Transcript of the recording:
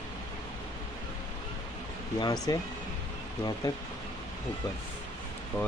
यहाँ से यहाँ तक ऊपर। और।